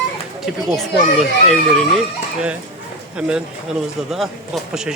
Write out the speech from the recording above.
Tipik Osmanlı evlerini ve hemen yanımızda da Murat Paşa.